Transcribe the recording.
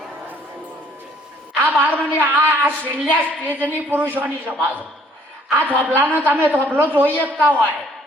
આ 12 મહિને આ છેલ્લા સ્ટેજની પુરુષોની સભા છે. આ થોભલાનો તમે થોભલો જોઈ શકતા હોય.